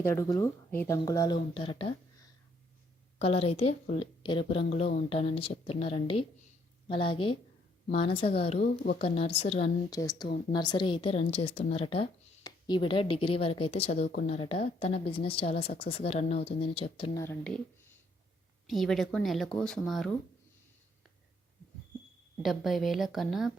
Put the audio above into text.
5 అడుగులు 5 అంగుళాలు ఉంటారట. కలర్ అయితే ఫుల్ ఎరుపు రంగులో ఉంటానని చెప్తున్నారండి. అలాగే మానస గారు ఒక నర్సరీ అయితే రన్ చేస్తున్నారట. ఈవిడ డిగ్రీ వరకు అయితే చదువుకున్నారట. తన బిజినెస్ చాలా సక్సెస్గా రన్ అవుతుందని చెప్తున్నారండి. ఈవిడకు నెలకు సుమారు 70,000 కన్నా.